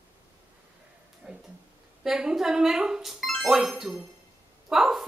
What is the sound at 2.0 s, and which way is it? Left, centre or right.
A woman's voice, centre.